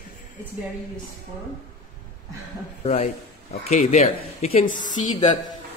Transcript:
It's very useful. Right. Okay, there. You can see that.